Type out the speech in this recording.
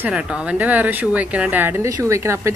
കേട്ടോ. അവന്റെ വേറെ ഷൂ വെക്കണം, ഡാഡിന്റെ ഷൂ വെക്കണം. അപ്പോഴത്തേക്ക്.